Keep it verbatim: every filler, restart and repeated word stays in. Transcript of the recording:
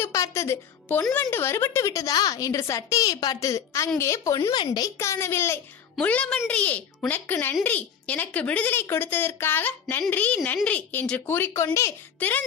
பார்த்தது. பொன்வண்டு வருபட்டு விட்டதா என்று சட்டையை பார்த்தது. அங்கே பொன்வண்டை காணவில்லை. முள்ளம்பன்றியே, உனக்கு நன்றி, எனக்கு விடுதலை கொடுத்ததற்காக நன்றி நன்றி என்று கூறிக்கொண்டே திறந்த